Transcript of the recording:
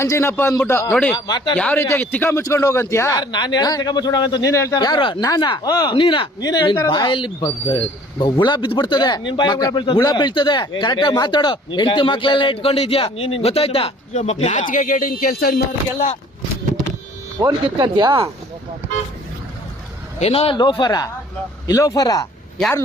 ಅಂಜಿನಪ್ಪ ಅಂದ್ಬಿಟ್ಟು ನೋಡಿ. ಯಾವ ರೀತಿಯಾಗಿ ತಿಕ್ಕ ಮುಚ್ಕೊಂಡು ಹೋಗಂತೀಯಾ? ನಾನು ಹೇಳ್ತಾ ಮುಚ್ಕೊಂಡೋಗಂತ ನೀನ್ ಹೇಳ್ತಾ ಇರೋದು. ಯಾರು? ನಾನಾ? ಹಾ. ನೀನಾ? ನಿನ್ ನೀನೇ ಹೇಳ್ತಾ ಇರೋದು. ಬಾಯಲ್ಲಿ ಹುಳ ಬಿದ್ದ್ಬಿಡ್ತದೆ. ನಿನ್ ಬಾಯಲ್ಲಿ ಹುಳ ಬೀಳ್ತದೆ. ಹುಳ ಬೀಳ್ತದೆ. ಕರೆಕ್ಟ್ ಆಗಿ ಮಾತಾಡು. ಹೆಂಡತಿ ಮಕ್ಳೆಲ್ಲ ಇಟ್ಕೊಂಡಿದ್ಯಾ, ಗೊತ್ತಾಯ್ತಾ? ಮಕ್ಳಿಲ್ಲ. ನಾಚಿಕೆ ಗೇಡಿನ ಕೆಲ್ಸ ನಿಮ್ಮವ್ರಿಗೆಲ್ಲ. ಫೋನ್ ಕಿತ್ಕಂತೀಯಾ? ಏನೋ ಲೋಫರ, ಲೋಫರ ಯಾರು?